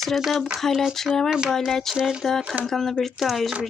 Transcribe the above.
Sırada bu highlightçılar var. Bu highlightçıları da kankamla birlikte A101.